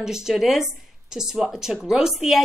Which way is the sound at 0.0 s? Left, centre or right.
Centre.